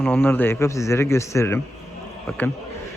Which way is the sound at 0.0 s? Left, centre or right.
Centre.